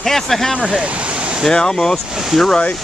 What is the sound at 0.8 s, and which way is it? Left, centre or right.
Stream, right.